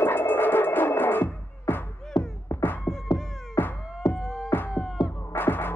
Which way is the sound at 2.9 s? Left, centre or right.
Left.